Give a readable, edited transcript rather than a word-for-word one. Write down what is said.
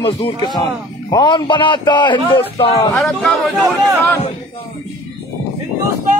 मजदूर किसान। कौन बनाता है हिंदुस्तान? भारत का मजदूर किसान। हिंदुस्तान।